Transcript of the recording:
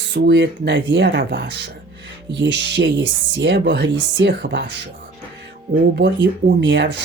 Суетна вера ваша, еще есте во гресех ваших. Убо и умершии.